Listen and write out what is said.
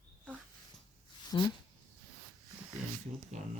หืม เปลี่ยนชุดก่อนนะ